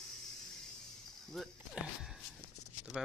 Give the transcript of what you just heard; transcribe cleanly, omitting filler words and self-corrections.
But the